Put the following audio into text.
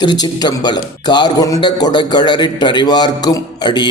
திருச்சிற்றம்பலம். கார்கொண்ட கொடக்கழறிற்றறிவார்க்கும்.